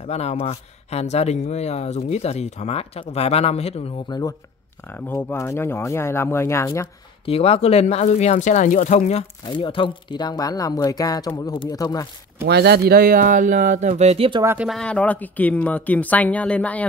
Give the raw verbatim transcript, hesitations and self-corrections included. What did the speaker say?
Đấy, bác nào mà hàn gia đình với dùng ít là thì thoải mái, chắc vài ba năm hết một hộp này luôn. Đấy, một hộp nho nhỏ như này là mười ngàn nhá. Thì các bác cứ lên mã giúp em sẽ là nhựa thông nhá. Đấy, nhựa thông thì đang bán là mười k cho một cái hộp nhựa thông này. Ngoài ra thì đây về tiếp cho bác cái mã đó là cái kìm kìm xanh nhá, lên mã em.